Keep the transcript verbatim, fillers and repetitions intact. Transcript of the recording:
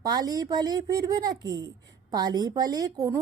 পালিয়ে পালিয়ে ফিরবে নাকি? পালিয়ে পালিয়ে কোনো।